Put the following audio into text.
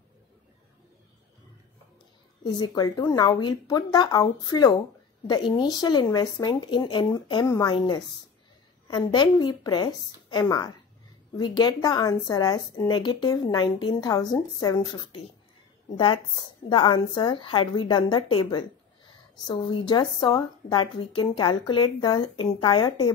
Is equal to, now we'll put the outflow, the initial investment in M minus, and then we press MR. We get the answer as negative 19,750. That's the answer had we done the table. So we just saw that we can calculate the entire table.